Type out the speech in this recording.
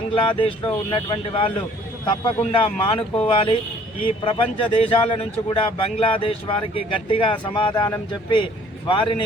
బంగ్లాదేశ్లో ఉన్నటువంటి వాళ్ళు తప్పకుండా మానుకోవాలి. ఈ ప్రపంచ దేశాల నుంచి కూడా బంగ్లాదేశ్ వారికి గట్టిగా సమాధానం చెప్పి వారిని.